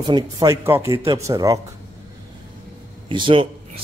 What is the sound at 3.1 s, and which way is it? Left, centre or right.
Speech, right.